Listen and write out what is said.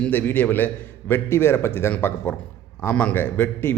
இந்த வீடியோவில் வெட்டி வேரை பற்றி தாங்க பார்க்க போகிறோம். ஆமாங்க, வெட்டி.